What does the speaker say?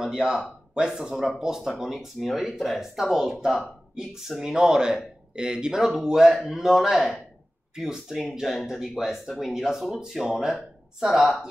Di A, questa sovrapposta con x minore di 3, stavolta x minore di meno 2 non è più stringente di questa, quindi la soluzione sarà.